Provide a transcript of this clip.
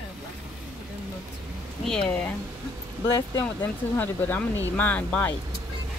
Yeah. Bless them with them 200, but I'm gonna need mine bite.